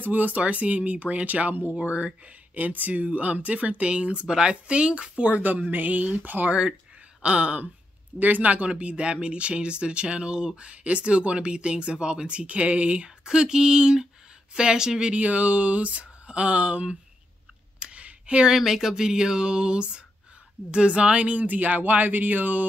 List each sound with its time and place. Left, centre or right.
0.0 s speech: right
5.7 s speech: right
7.2 s speech: right
15.1 s speech: right
17.7 s a sound: right
18.5 s speech: centre; by 22.7 s right